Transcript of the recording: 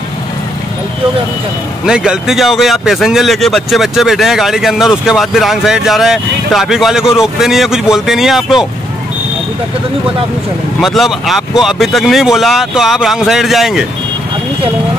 गलती हो गई, अब नहीं चलेंगे। नहीं, गलती क्या हो गई? आप पैसेंजर लेके बच्चे बच्चे बैठे हैं गाड़ी के अंदर, उसके बाद भी रॉन्ग साइड जा रहे हैं, ट्रैफिक वाले को रोकते नहीं है, कुछ बोलते नहीं है आपको? अभी तक तो नहीं बोला, आप नहीं चलेंगे। मतलब आपको अभी तक नहीं बोला तो आप रॉन्ग साइड जाएंगे? अब नहीं चलेंगे।